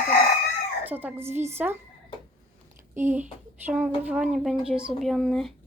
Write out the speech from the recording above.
Co tak zwisa. I przemocowanie będzie zrobione.